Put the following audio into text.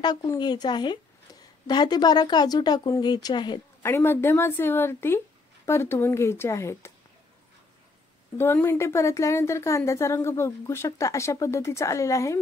टाकून घ्यायचा आहे. 10 ते 12 काजू टाकून घ्यायचे आहेत आणि मध्यम आचेवरती परतवून घ्यायचे आहेत. 2 मिनिटे परतल्यानंतर कांद्याचा रंग बघू शकता अशा पद्धतीचा आलेला आहे.